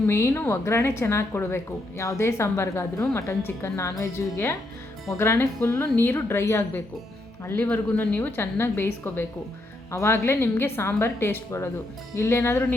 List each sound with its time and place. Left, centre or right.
0.1 s a woman's voice: left